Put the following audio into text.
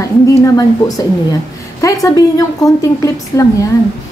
Hindi naman po sa inyo yan. Kahit sabihin yung konting clips lang yan.